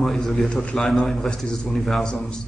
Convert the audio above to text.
Isolierter, kleiner im Rest dieses Universums.